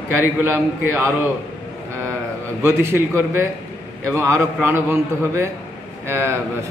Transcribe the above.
ক্যারিকুলামকে আরও গতিশীল করবে এবং আরও প্রাণবন্ত হবে।